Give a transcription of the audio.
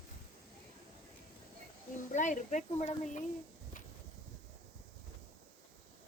ಇಂಬಳ ಇರಬೇಕು ಮೇಡಮ್ ಇಲ್ಲಿ.